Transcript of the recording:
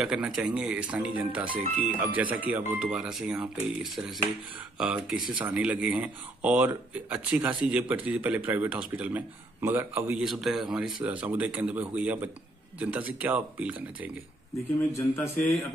क्या करना चाहेंगे स्थानीय जनता से कि अब जैसा कि अब दोबारा से यहाँ पे इस तरह से केसेस आने लगे हैं और अच्छी खासी जेब कटती थी पहले प्राइवेट हॉस्पिटल में, मगर अब ये सुविधा हमारे सामुदायिक केंद्र पर हो गई है। जनता से क्या अपील करना चाहेंगे? देखिए, मैं जनता से।